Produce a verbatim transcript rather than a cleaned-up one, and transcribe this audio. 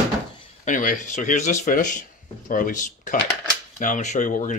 Anyway, so here's this finished, or at least cut. Now I'm gonna show you what we're gonna